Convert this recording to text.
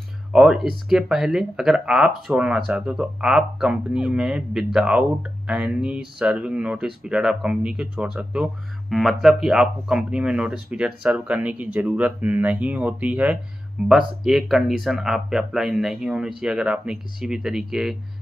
और इसके पहले अगर आप छोड़ना चाहते हो तो आप कंपनी में without any serving notice period आप कंपनी के छोड़ सकते हो। मतलब कि आपको कंपनी में notice period serve करने की ज़रूरत नहीं होती है। बस एक कंडीशन आप पे अप्लाई नहीं होनी चाहिए, अगर आपने किसी भी तरीके